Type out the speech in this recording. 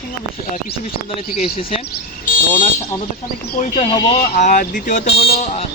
কৃষি বিশ্ববিদ্যালয় থেকে এসেছেন। তো ওনাদের সাথে একটু পরিচয় হব। আর দ্বিতীয়ত হলো